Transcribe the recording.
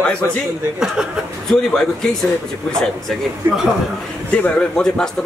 भएपछि चोरी भएको केही समयपछि पुलिस आइपुग्छ कि। त्यही भएर म चाहिँ वास्तवमा।